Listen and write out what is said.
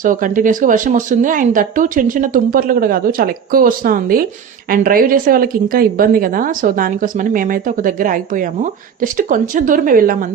So కంటిన్యూస్గా వర్షం వస్తుంది. అండ్ that చిన్న చిన్న తుంపర్లు కూడా కాదు, చాలా ఎక్కువ వస్తూ ఉంది. అండ్ డ్రైవ్ చేసే వాళ్ళకి ఇంకా ఇబ్బంది కదా. సో దానికోసమని మేమైతే ఒక దగ్గర ఆగిపోయాము. జస్ట్ కొంచెం దూరమే వెళ్ళాము.